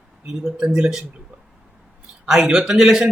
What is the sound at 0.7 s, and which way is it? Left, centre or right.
Speech, centre.